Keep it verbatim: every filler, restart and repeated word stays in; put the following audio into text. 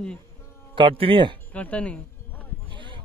काटती नहीं है? काटता नहीं।